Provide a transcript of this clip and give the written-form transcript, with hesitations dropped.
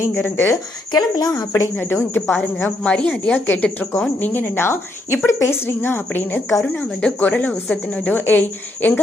இங்கிருந்து கிளம்பலாம் அப்படின்னதும், இங்க பாருங்க மரியாதையா கேட்டுட்டு இருக்கோம், நீங்க என்னன்னா இப்படி பேசுறீங்க அப்படின்னு கருணா வந்து குரலை உசத்துனதும், ஏய் எங்க